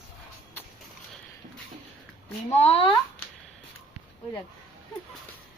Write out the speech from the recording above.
MIMO, ওই দেখ।